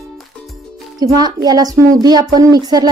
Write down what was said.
किंवा याला स्मूदी आपण मिक्सरला.